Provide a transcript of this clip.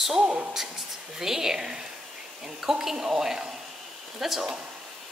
Salt, it's there. And cooking oil. That's all.